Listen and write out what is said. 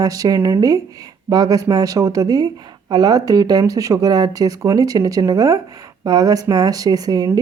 చేయండి, బాగా స్మాష్ అవుతుంది. అలా 3 times sugar add చేసుకొని చిన్న చిన్నగా బాగా స్మాష్ చేసేయండి.